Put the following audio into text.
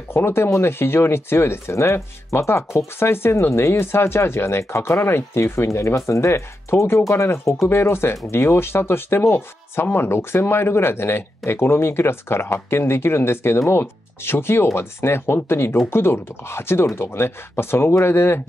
この点もね、非常に強いですよね。また、国際線の燃油サーチャージがね、かからないっていう風になりますんで、東京からね、北米路線利用したとしても、3万6000マイルぐらいでね、エコノミークラスから発券できるんですけれども、初費用はですね、本当に6ドルとか8ドルとかね、そのぐらいでね、